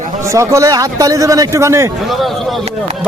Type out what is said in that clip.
সকলে হাততালি দেবেন একটুখানি।